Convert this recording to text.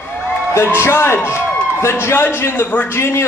The judge in the Virginia